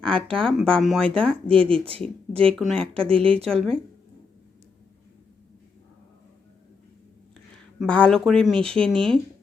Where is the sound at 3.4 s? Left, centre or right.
Centre.